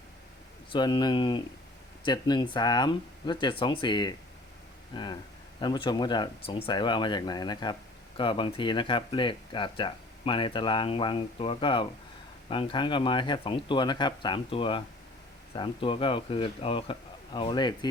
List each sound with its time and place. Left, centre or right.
0.7 s speech: centre